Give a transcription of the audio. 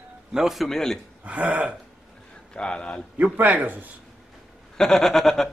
Não, eu filmei ali. Caralho. E o Pegasus?